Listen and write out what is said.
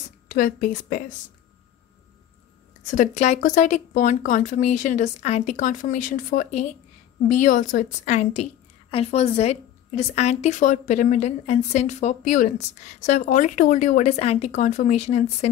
12 base pairs. So the glycosidic bond conformation, it is anti-conformation for A, B also it's anti, and for Z it is anti for pyrimidine and syn for purines. So I've already told you what is anti-conformation and syn.